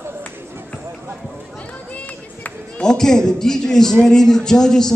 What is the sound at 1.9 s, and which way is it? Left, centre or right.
Run, centre.